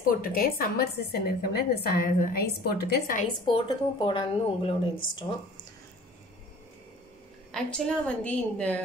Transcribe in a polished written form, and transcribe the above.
போட்டிருக்கேன். Summer season இருக்கோம்ல, இந்த ஐஸ் போட்டிருக்கேன். ஐஸ் போட்டதும் போடாததும் உங்களோட இஷ்டம். ஆக்சுவலாக வந்து இந்த